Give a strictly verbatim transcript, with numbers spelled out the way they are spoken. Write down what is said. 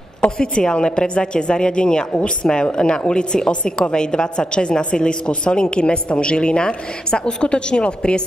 Oficiálne prevzatie zariadenia Úsmev na ulici Osikovej dvadsaťšesť na sídlisku Solinky mestom Žilina sa uskutočnilo v priestoroch